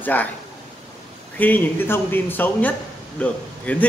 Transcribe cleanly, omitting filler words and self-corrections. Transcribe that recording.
Dài. Khi những cái thông tin xấu nhất được hiển thị.